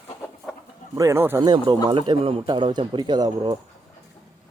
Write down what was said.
Bro என்ன ஒரு சந்தேகம் ப்ரோ, மழை டைமில் முட்டை அடை வச்சா பொரிக்காதா ப்ரோ?